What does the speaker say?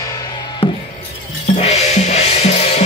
(no speech)